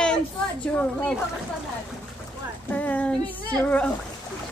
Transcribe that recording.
And stroke. And stroke.